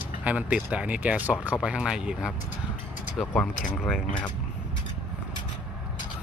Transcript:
ให้มันติดแต่อันนี้แกสอดเข้าไปข้างในอีกนะครับ เพื่อความแข็งแรงนะครับ